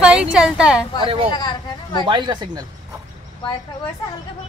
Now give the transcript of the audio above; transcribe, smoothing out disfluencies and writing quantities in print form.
Wifi चलता है। अरे वो मोबाइल का सिग्नल। वाईफाई वैसे हल्के।